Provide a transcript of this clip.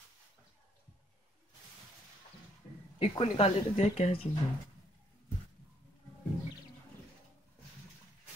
इसको निकाल लेते, देख क्या चीज़ है।